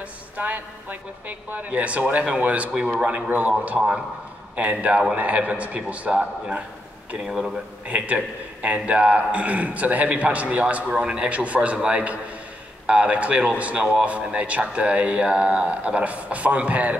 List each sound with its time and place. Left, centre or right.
0.4 s speech: right
7.2 s speech: centre
8.6 s speech: centre